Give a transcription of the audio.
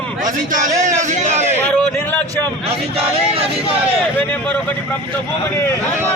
నశించాలి, నశించాలి. వారు నిర్లక్ష్యం. నశించాలి, నశించాలి. సర్వే నెంబర్ 1 ప్రభుత్వ భూమిని.